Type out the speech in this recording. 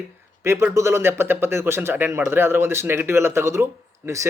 Paper 2ದಲ್ಲಿ ಒಂದು 70-75 questions attend ಮಾಡಿದ್ರೆ ಅದರ ಒಂದಿಷ್ಟು ನೆಗೆಟಿವ್ ಎಲ್ಲ ತೆಗೆದ್ರು ನೀವು.